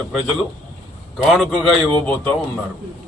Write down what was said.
ప్రజలు కానుకగా ఇవ్వబోతా ఉన్నారు.